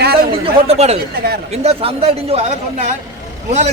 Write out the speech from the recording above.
இடிஞ்சு கொட்டப்படுது. இந்த சந்தை இடிஞ்சு அவர் சொன்னார். முதல்.